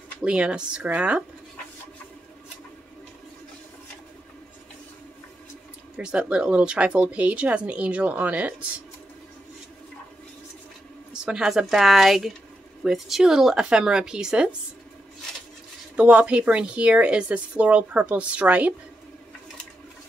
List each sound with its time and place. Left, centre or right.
0.2 s a woman's voice: centre
5.9 s speech: centre
11.2 s a woman's voice: centre
16.0 s speech: centre